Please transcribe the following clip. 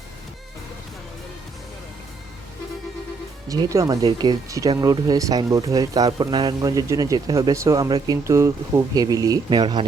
যেহেতু আমাদেরকে চিটাগং রোড হয়ে সাইনবোর্ড হয়ে তারপর নারায়ণগঞ্জের জন্য যেতে হবে, সো আমরা কিন্তু খুব হেভিলি মেয়র।